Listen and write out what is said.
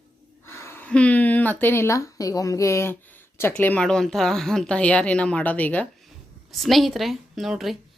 ಮತ್ತೇನಿಲ್ಲ, ಈಗ ಒಮ್ಮೆಗೆ ಚಕ್ಲಿ ಮಾಡುವಂಥ ತಯಾರಿನ ಮಾಡೋದೀಗ. ಸ್ನೇಹಿತರೆ ನೋಡಿರಿ.